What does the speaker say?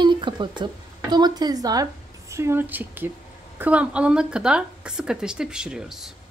Kapatıp domatesler suyunu çekip kıvam alana kadar kısık ateşte pişiriyoruz.